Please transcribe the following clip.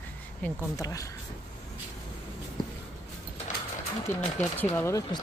encontrar. Tienen aquí archivadores, pues.